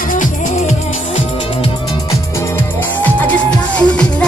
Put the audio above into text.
I just got to be.